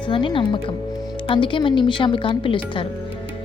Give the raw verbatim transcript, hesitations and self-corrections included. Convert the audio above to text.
అని నమ్మకం. అందుకే మన నిమిషాంబిక అని పిలుస్తారు.